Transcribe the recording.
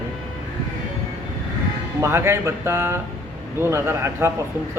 महागाई भत्ता 2018पासूनचा.